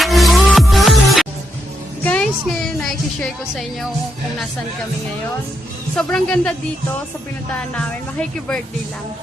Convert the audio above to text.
Guys, ngayon na i-share ko sa inyo kung nasan kami ngayon. Sobrang ganda dito sa pinuntahan namin. Makiki-birthday lang.